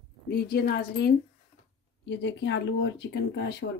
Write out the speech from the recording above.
लीजिए नाज़रीन, ये देखें आलू और चिकन का शोरबा।